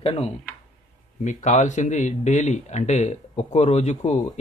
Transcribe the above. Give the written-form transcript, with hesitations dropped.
మీకు కావాల్సింది డైలీ అంటే ఒక్కో రోజుకు.